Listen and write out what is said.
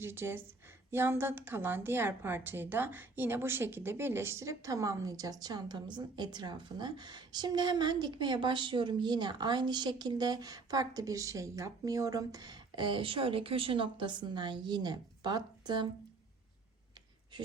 Gireceğiz. Yanda kalan diğer parçayı da yine bu şekilde birleştirip tamamlayacağız çantamızın etrafını. Şimdi hemen dikmeye başlıyorum. Yine aynı şekilde farklı bir şey yapmıyorum. Şöyle köşe noktasından yine battım. Şu